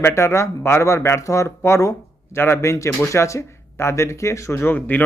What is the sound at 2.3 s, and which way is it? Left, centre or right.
A man's voice, left.